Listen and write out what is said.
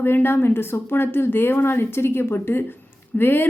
வேண்டாம் என்று சொப்பனத்தில் தேவனால் எச்சரிக்கப்பட்டு வேறு.